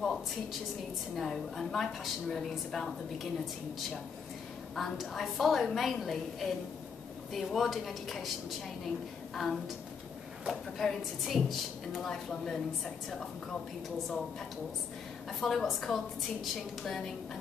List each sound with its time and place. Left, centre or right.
0.0 s a woman's voice: centre
4.7 s a woman's voice: centre
10.8 s a woman's voice: centre
13.8 s a woman's voice: centre
15.4 s a woman's voice: centre